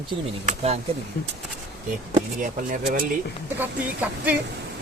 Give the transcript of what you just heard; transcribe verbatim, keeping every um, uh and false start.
ಅಂಚಿನ ಮೀನಿಗೆ ಪ್ಲಾನ್ ಕರಿ. ಏ, ಮೀನಿಗೆ ಏಪಲ್ ನೆರ್ರೆ ಬಲ್ಲಿ. ಕಟ್ಟಿ ಕಟ್ಟಿ.